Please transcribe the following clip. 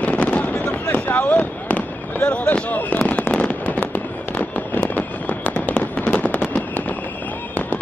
Met een flesje, ouwe. Heb jij een flesje nog?